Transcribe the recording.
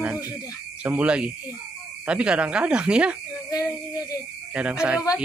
Nanti. Sembuh sudah. Sembuh lagi? Iya. Tapi kadang-kadang ya. Kadang-kadang juga dia. Kadang sakit.